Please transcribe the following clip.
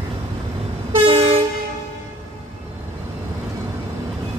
(no speech)